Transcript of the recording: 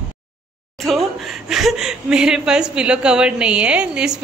तो मेरे पास pillow cover नहीं है। इस।